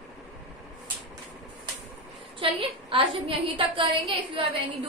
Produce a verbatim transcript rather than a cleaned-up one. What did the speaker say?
चलिए आज हम यहीं तक करेंगे। If you have any